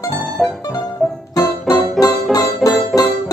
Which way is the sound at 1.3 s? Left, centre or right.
Left.